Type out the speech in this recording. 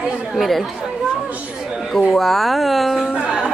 Miren. Guau.